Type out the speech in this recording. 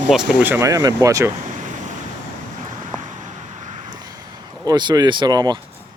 Скручена, я не бачив. Ось є рама.